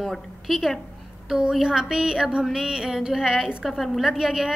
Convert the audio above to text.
ठीक है, तो यहाँ पे अब हमने जो है इसका फार्मूला दिया गया है।